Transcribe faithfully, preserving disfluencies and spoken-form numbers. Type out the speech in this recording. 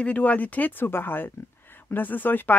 Individualität zu behalten. Und das ist euch beiden.